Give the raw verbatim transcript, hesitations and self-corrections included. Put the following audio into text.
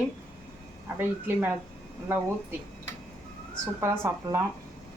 அப்படியே இட்லி மேலே நல்லா ஊற்றி சூப்பராக சாப்பிட்லாம்.